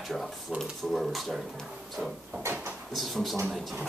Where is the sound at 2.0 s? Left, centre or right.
Right.